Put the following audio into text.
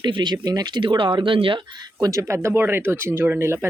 Free shipping. Next ఇది కూడా organza, కొంచెం పెద్ద బోర్డర్ అయితే వచ్చింది చూడండి. ఇలా.